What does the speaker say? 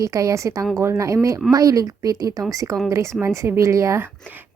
Kaya si Tanggol na mailigpit itong si Congressman Sevilla.